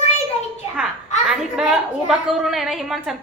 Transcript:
हा, आणि इकडं उभा करून आहे ना ही माणसानं.